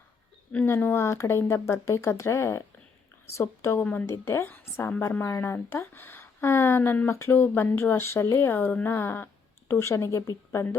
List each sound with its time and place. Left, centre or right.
0.5 s speech: left
4.4 s a woman's voice: left